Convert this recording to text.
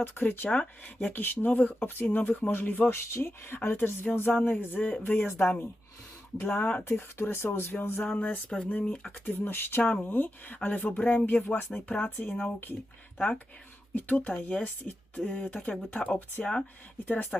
Odkrycia jakichś nowych opcji, nowych możliwości, ale też związanych z wyjazdami. Dla tych, które są związane z pewnymi aktywnościami, ale w obrębie własnej pracy i nauki, tak? I tutaj jest tak jakby ta opcja. I teraz tak.